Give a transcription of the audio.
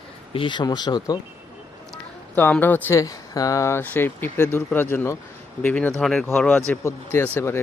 বেশি সমস্যা হতো। তো আমরা হচ্ছে সেই পিঁপড়ে দূর করার জন্য বিভিন্ন ধরনের ঘরোয়া যে পদ্ধতি আছে, মানে।